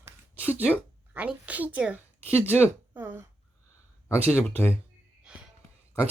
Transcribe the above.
치즈? 아니, 퀴즈. 퀴즈? 어. 양치질부터 해.